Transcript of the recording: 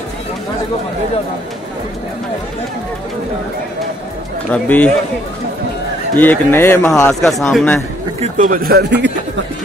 और अभी ये एक नए महाज का सामना है। तो बजा नहीं।